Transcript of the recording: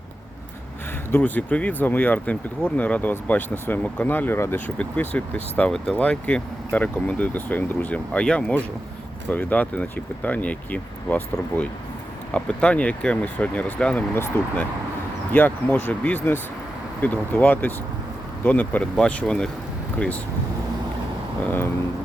Друзі, привіт! З вами я, Артем Підгорний. Радий вас бачити на своєму каналі. Радий, що підписуєтесь, ставите лайки та рекомендуєте своїм друзям. А я можу відповідати на ті питання, які вас турбують. А питання, яке ми сьогодні розглянемо, наступне: як може бізнес підготуватись до непередбачуваних криз?